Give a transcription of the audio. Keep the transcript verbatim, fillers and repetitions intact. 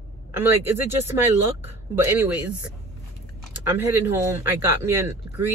I'm like, is it just my luck? But anyways, I'm heading home. I got me a green.